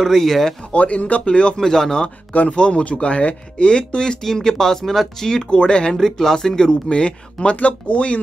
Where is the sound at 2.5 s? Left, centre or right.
Left.